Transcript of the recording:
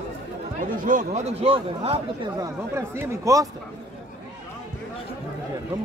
Roda o jogo, é rápido, pesado. Vamos pra cima, encosta. Vamos.